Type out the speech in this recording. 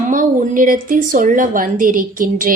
அம்மா உன்னிடத்தில் சொல்ல வந்திருக்கின்றேன்.